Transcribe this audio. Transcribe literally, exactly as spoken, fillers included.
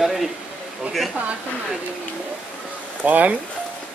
Okay. One.